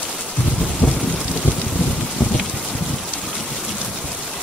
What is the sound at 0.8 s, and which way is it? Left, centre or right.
Thunder, left.